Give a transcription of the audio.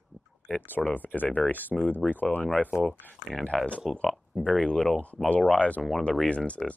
It sort of is a very smooth recoiling rifle and has very little muzzle rise, and one of the reasons is